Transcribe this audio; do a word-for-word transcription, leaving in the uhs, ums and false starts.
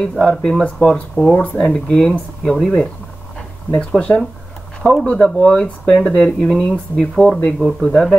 Are famous for sports and games everywhere. Next question, how do the boys spend their evenings before they go to the bed?